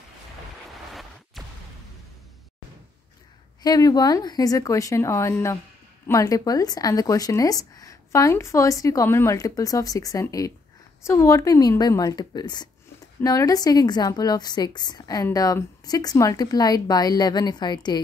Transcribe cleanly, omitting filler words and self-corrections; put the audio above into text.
Hey everyone, here's a question on multiples, and the question is, find first three common multiples of 6 and 8. So what we mean by multiples? Now let us take example of 6, and 6 multiplied by 11 if I take.